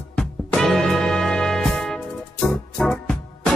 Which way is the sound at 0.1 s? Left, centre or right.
Centre.